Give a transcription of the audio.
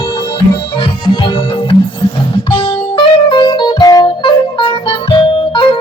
(no speech)